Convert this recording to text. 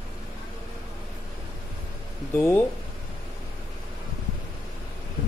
2।